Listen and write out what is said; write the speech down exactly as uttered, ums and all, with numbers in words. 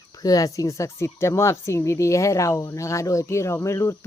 เพื่อสิ่งศักดิ์สิทธิ์จะมอบสิ่งดีๆให้เรานะคะ โดยที่เราไม่รู้